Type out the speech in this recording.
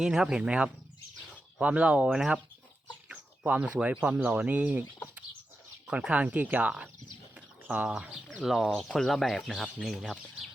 นี่นะครับเห็นไหมครับ ความหล่อนะครับ ความสวยความหล่อนี่ ค่อนข้างที่จะ หล่อคนละแบบนะครับนี่นะครับ